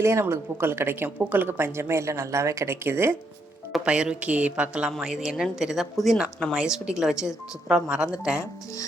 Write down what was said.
இதுலேயே நம்மளுக்கு பூக்கள் கிடைக்கும். பூக்களுக்கு பஞ்சமே இல்லை, நல்லாவே கிடைக்கிது. பயிர்விக்கி பார்க்கலாமா? இது என்னென்னு தெரியுதா? புதினா. நம்ம ஐஸ் பெட்டிக்குள்ள வச்சு சூப்பராக மறந்துட்டேன்.